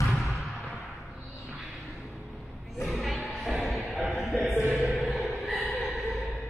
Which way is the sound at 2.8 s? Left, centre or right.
Centre.